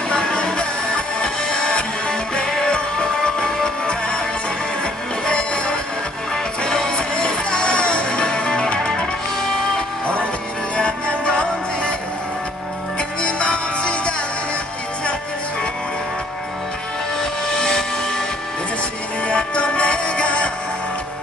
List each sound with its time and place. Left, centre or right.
0.1 s music: left
5.2 s music: left
6.3 s music: centre
10.8 s music: left
13.2 s music: left
19.2 s music: left